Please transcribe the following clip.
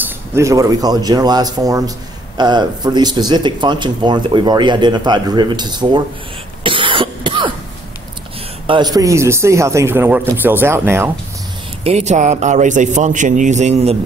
These are what we call generalized forms. For these specific function forms that we've already identified derivatives for, it's pretty easy to see how things are going to work themselves out now. Anytime I raise a function using the